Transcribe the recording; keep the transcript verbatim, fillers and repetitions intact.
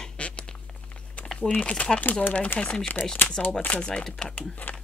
Wohin ich das packen soll, weil dann kann ich es nämlich gleich sauber zur Seite packen.